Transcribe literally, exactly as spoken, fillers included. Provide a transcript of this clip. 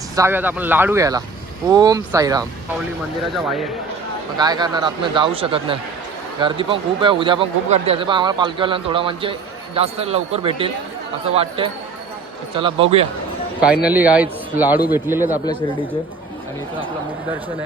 जाऊयात आपण लाडू घ्यायला. ओम साईराम. माऊली मंदिराच्या बाहेर, मग काय करणार, आतमध्ये जाऊ शकत नाही. गर्दी पण खूप आहे, उद्या पण खूप गर्दी असते, पण आम्हाला पालखीवाल्यांना थोडा म्हणजे जास्त लवकर भेटेल असं वाटतंय. तर चला बघूया. फायनली गाईज, लाडू भेटलेले आहेत आपल्या शिर्डीचे आणि इथं आपलं मुखदर्शन आहे.